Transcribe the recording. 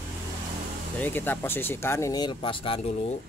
Jadi kita posisikan ini, lepaskan dulu.